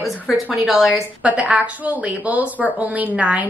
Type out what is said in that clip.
It was over $20, but the actual labels were only $9.